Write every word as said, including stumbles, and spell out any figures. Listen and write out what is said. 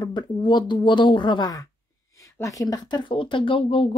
wadwadow rabaa, laakiin dhakhtarka u tag, gow gow.